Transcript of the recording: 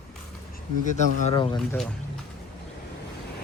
Sumikat ang araw, ganda oh.